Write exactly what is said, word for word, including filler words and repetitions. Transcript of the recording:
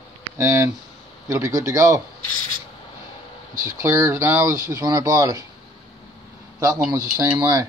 And it'll be good to go. It's as clear now as, as when I bought it. That one was the same way.